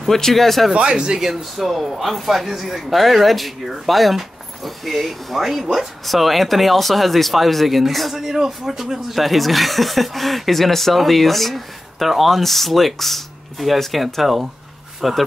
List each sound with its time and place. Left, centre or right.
0.1 s speech: centre
0.7 s speech: right
1.3 s speech: centre